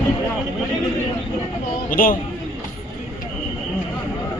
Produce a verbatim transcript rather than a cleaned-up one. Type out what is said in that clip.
Udho.